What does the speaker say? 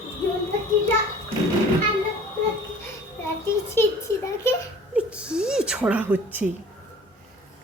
কি ছড়া হচ্ছে?